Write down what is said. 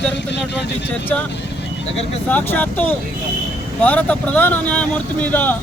జరుగుతున్నటువంటి చర్చ సాక్షాత్తు భారత ప్రధాన న్యాయమూర్తి మీద.